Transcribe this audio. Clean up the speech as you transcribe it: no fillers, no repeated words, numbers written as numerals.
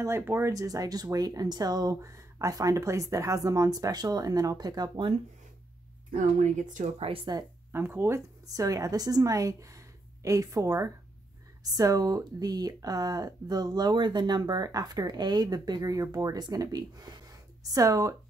Lightboards is I just wait until I find a place that has them on special, and then I'll pick up one when it gets to a price that I'm cool with. So yeah, this is my A4. So the lower the number after A, the bigger your board is going to be. So